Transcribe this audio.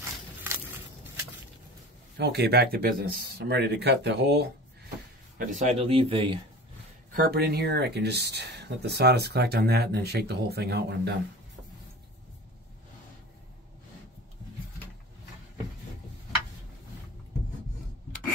Okay, back to business. I'm ready to cut the hole. I decided to leave the carpet in here. I can just let the sawdust collect on that and then shake the whole thing out when I'm done.